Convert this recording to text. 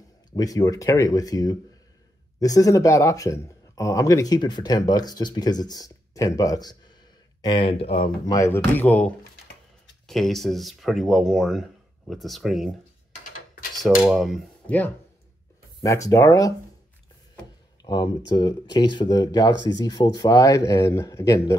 with you or carry it with you, this isn't a bad option. I'm going to keep it for 10 bucks just because it's 10 bucks. And my Libeagle case is pretty well worn with the screen. So, yeah. Maxdara. It's a case for the Galaxy Z Fold 5. And again, the